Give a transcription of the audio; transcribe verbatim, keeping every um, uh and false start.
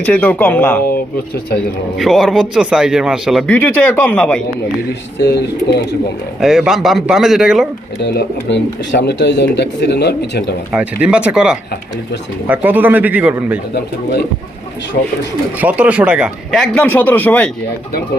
চেয়ে তো কম না। সর্বোচ্চ সাইজের হবে। সর্বোচ্চ সাইজের মার্শাল্লাহ, বিউটি চেয়ে কম না ভাই। কম না, বিউটিতে কোনো অংশ কম না। এ, বাম বাম- বামে যেটা গেল? এটা হলো আপনার সামনেটা যখন দেখতেছি এটা নয়, পিছনটা মাদি। আচ্ছা, ডিম বাচ্চা করা? হ্যাঁ, হান্ড্রেড পার্সেন্ট। আর কত দামে বিক্রি করবেন ভাই? এটার দাম থাকবে ভাই সতেরোশো টাকা। সতেরোশো টাকা, একদম সতেরোশো ভাই। জি, একদম। কোনো।